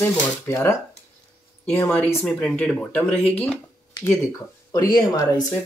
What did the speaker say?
बहुत प्यारा। ये हमारी इसमें प्रिंटेड बॉटम रहेगी, ये देखो, और ये हमारा इसमें।